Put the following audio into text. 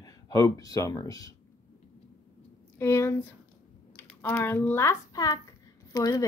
Hope Summers. And our last pack for the